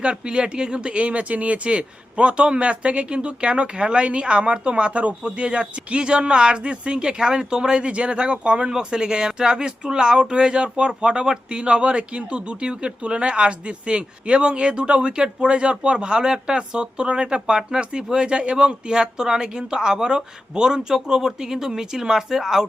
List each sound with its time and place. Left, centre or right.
0.0 s speech: right